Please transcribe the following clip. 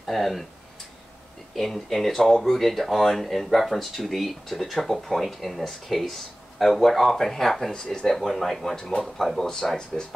And it's all rooted on in reference to the triple point in this case. What often happens is that one might want to multiply both sides of this.